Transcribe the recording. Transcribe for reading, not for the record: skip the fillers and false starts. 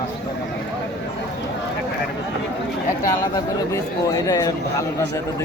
একটা আলাদা করে বেচবো, এটা ভালো না যেতে।